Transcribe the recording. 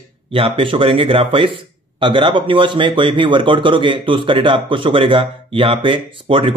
यहाँ पे शो करेंगे ग्राफ वाइज। अगर आप अपनी वॉच में कोई भी वर्कआउट करोगे तो उसका डेटा आपको शो करेगा यहाँ पे स्पोर्ट।